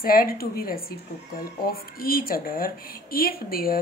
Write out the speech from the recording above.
Said to be reciprocal of each other if their